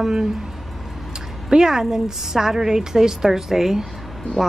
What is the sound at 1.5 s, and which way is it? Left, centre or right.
Speech, centre.